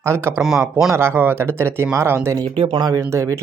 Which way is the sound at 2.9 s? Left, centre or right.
Right.